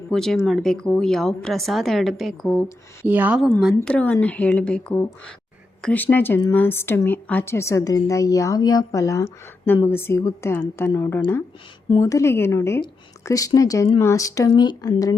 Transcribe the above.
ಪೂಜೆ ಮಾಡಬೇಕು, ಯಾವ ಪ್ರಸಾದ ಇಡಬೇಕು, ಯಾವ ಮಂತ್ರವನ್ನು ಹೇಳಬೇಕು, ಕೃಷ್ಣ ಜನ್ಮಾಷ್ಟಮಿ ಆಚರಿಸೋದ್ರಿಂದ ಯಾವ್ಯಾವ ಫಲ ನಮಗೆ ಸಿಗುತ್ತೆ ಅಂತ ನೋಡೋಣ. ಮೊದಲಿಗೆ ನೋಡಿ, ಕೃಷ್ಣ ಜನ್ಮಾಷ್ಟಮಿ ಅಂದರೆ.